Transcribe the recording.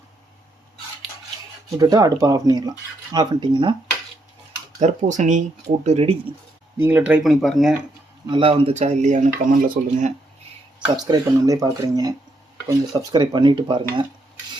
விட்டுட்டு அடுப்பை ஆஃப் பண்ணிடலாம். ஆஃப் பண்ணிட்டீங்கன்னா தர்பூசணி கூட்டு ரெடி. நீங்களே ட்ரை பண்ணி பாருங்கள். நல்லா வந்துச்சா இல்லையான்னு கமெண்டில் சொல்லுங்கள். சப்ஸ்கிரைப் பண்ணாமலே பார்க்குறீங்க, கொஞ்சம் சப்ஸ்கிரைப் பண்ணிவிட்டு பாருங்கள்.